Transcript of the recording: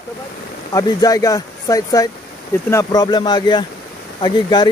अभी जाएगा side side, इतना प्रॉब्लम आ गया। आगे गाड़ी।